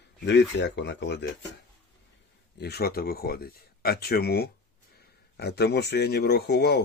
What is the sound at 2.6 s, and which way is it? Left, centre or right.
Speech, left.